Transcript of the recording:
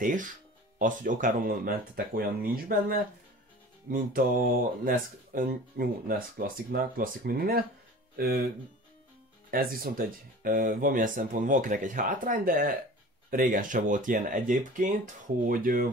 Az, hogy OKROM-on mentetek, olyan nincs benne, mint a New NES Classicnál, Classic Mininél. Ez viszont egy valamilyen szempont valakinek egy hátrány, de régen se volt ilyen egyébként, hogy